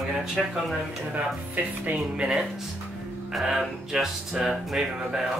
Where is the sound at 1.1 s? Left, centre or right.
Right.